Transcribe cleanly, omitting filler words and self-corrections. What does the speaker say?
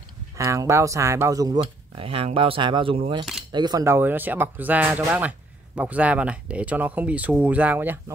Hàng bao xài bao dùng luôn. Đấy, hàng bao xài bao dùng luôn nhá. Đây cái phần đầu nó sẽ bọc da cho bác này, bọc da vào này để cho nó không bị xù ra quá nhá. Nó.